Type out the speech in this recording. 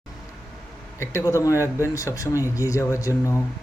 একটা কথা মনে রাখবেন, সবসময় এগিয়ে যাওয়ার জন্য।